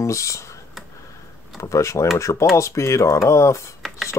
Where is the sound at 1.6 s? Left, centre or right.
Left.